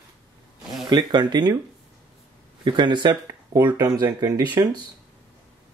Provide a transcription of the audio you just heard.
Click continue. You can accept all terms and conditions.